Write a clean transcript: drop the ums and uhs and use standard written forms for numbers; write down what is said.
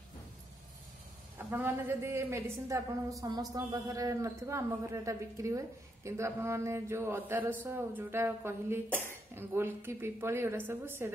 ଆପଣମାନେ ଯଦି ଏ ମେଡ଼ିସିନ ତ ଆପଣଙ୍କ ସମସ୍ତଙ୍କ ପାଖରେ ନଥିବ, ଆମ ଘରେ ଏଟା ବିକ୍ରି ହୁଏ। କିନ୍ତୁ ଆପଣମାନେ ଯେଉଁ ଅଦା ରସ ଆଉ ଯେଉଁଟା କହିଲି ଗୋଲକି ପିପଳି, ଏଗୁଡ଼ା ସବୁ ସେଇଟା।